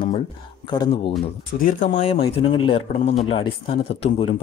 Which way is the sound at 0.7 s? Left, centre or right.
Centre.